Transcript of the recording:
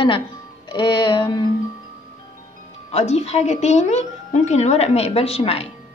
أنا أضيف حاجة تاني ممكن الورق ما يقبلش معايا.